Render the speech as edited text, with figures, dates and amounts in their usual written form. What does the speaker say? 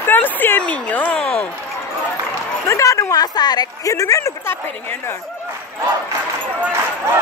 Comme c'est mignon. Regarde-moi ça rek. Yéen du ngeen dugg tàppe di ngeen doon.